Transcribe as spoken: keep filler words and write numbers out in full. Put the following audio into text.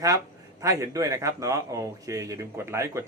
ครับ ถ้าเห็นด้วยนะครับเนาะโอเค อย่าลืมกดไลค์กด